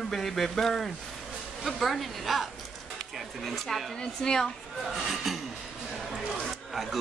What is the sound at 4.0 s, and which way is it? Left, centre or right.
Speech, centre.